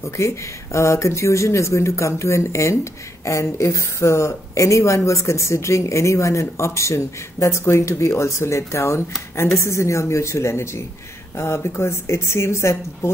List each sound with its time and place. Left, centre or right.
0.0 s speech: left